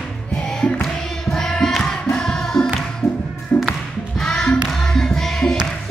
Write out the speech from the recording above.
Everywhere I go, I'm gonna let it.